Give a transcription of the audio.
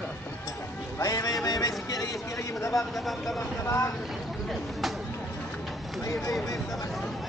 Baik, baik, baik, baik. Sikit lagi, sikit lagi. Bersabar, bersabar, bersabar, bersabar. Baik, baik, baik, bersabar.